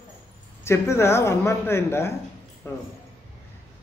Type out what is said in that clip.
చెప్పిందా? 1 మంత్ అయిందా?